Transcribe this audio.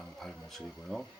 발 모습이고요.